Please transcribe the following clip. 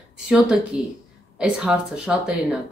Всё-таки այս հարցը շատերին է։